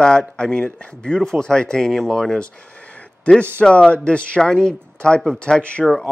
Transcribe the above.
That, I mean, beautiful titanium liners. This shiny type of texture